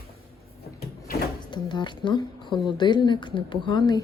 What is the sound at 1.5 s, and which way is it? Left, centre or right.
Speech, centre.